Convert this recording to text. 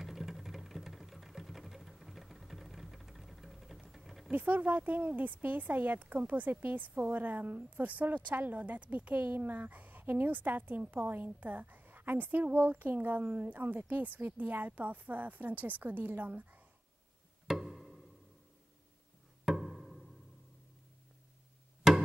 Before writing this piece, I had composed a piece for solo cello that became a new starting point. I'm still working on the piece with the help of Francesco Dillon.